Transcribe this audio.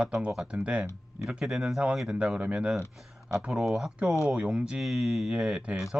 것 같은데 이렇게 되는 상황이 된다 그러면은 앞으로 학교 용지에 대해서.